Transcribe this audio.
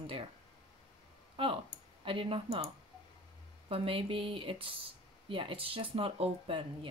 There. Oh, I did not know. But maybe it's, yeah, it's just not open yet.